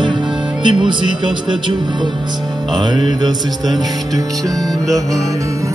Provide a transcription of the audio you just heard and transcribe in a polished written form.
Die Musik aus der Jukebox, all das ist ein Stückchen daheim.